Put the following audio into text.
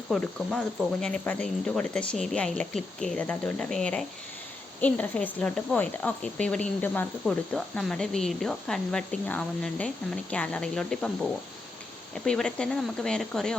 കൊടുക്കുമ്പോൾ അത് പോകും. ഞാനിപ്പോൾ അത് ഇൻറ്റു കൊടുത്താൽ ശരിയായില്ല, ക്ലിക്ക് ചെയ്തത്, അതുകൊണ്ട് വേറെ ഇന്റർഫേസിലോട്ട് പോയത്. ഓക്കെ, ഇപ്പോൾ ഇവിടെ ഇൻറ്റു മാർക്ക് കൊടുത്തു. നമ്മുടെ വീഡിയോ കൺവേർട്ടിങ് ആവുന്നുണ്ട്. നമ്മുടെ ഗാലറിയിലോട്ട് ഇപ്പം പോകും. അപ്പോൾ ഇവിടെ തന്നെ നമുക്ക് വേറെ കുറേ.